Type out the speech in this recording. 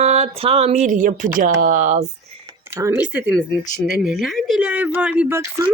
Tamir yapacağız. Tamir setimizin içinde neler neler var bir baksanıza.